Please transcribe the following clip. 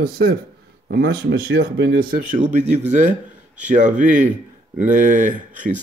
יוסף, ממש משיח בן יוסף, שהוא בדיוק זה שיביא לחיסול.